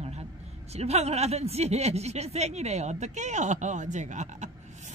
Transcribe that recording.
실방을 하든지 실생이래요. 어떡해요, 제가.